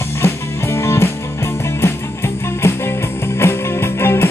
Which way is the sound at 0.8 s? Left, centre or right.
Left.